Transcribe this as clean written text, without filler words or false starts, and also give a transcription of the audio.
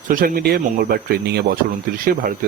Social মিডিয়ায় মঙ্গলবার ট্রেন্ডিংয়ে বছর 29-এর ভারতীয়।